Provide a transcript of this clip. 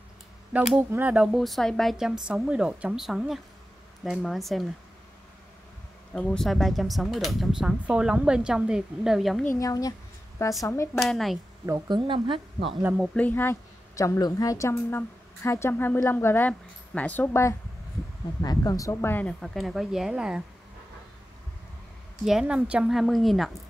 Đầu bu cũng là đầu bu xoay 360 độ chống xoắn nha. Đây mở anh xem nè. Đầu bu xoay 360 độ chống xoắn, phôi lóng bên trong thì cũng đều giống như nhau nha. Và 6m3 này, độ cứng 5H, ngọn là 1 ly 2, trọng lượng 225 g, mã số 3. Mã cần số 3 này, và cây này có giá là giá 520.000 ạ.